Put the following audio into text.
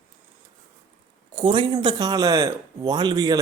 குறைந்த கால வாழ்வியலை.